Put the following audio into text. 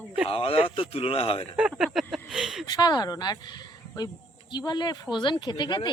খাওয়া দাওয়ার তো তুলনা হবে না। সাধারণ। আর ওই কি বলে ফ্রোজেন খেতে খেতে।